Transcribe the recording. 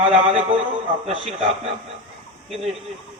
আপনি করুন, আপনার শিক্ষা আপনি, কিন্তু।